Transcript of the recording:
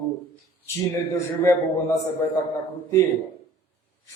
Чи не доживе, бо вона себе так накрутила.